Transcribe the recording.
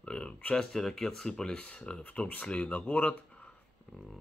Части ракет сыпались, в том числе и на город.